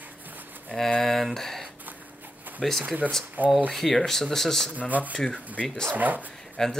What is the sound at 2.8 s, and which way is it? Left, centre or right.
Speech, right.